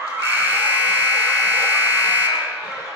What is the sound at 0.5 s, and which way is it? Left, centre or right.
Buzzer, right.